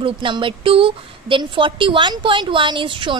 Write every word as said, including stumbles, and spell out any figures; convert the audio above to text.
Group number two. Then forty-one point one is shown.